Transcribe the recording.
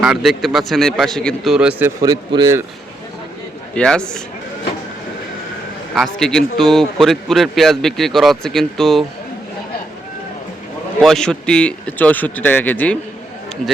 আর দেখতে পাচ্ছেন এই পাশে কিন্তু রয়েছে ফরিদপুরের পেঁয়াজ। আজকে কিন্তু ফরিদপুরের পেঁয়াজ বিক্রি করা হচ্ছে কিন্তু 65-64 টাকা কেজি।